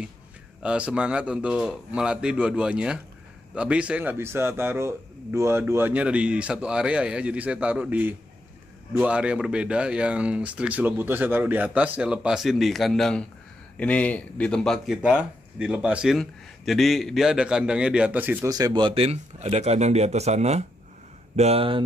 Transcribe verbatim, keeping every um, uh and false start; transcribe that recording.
Uh, semangat untuk melatih dua-duanya. Tapi saya nggak bisa taruh dua-duanya di satu area ya. Jadi saya taruh di dua area yang berbeda. Yang Strix Xylobuto saya taruh di atas, saya lepasin di kandang ini di tempat kita, dilepasin. Jadi dia ada kandangnya di atas itu, saya buatin ada kandang di atas sana. Dan